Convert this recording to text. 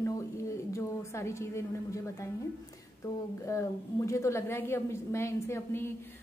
जो सारी चीज़ें इन्होंने मुझे बताई हैं, तो मुझे तो लग रहा है कि अब मैं इनसे अपनी।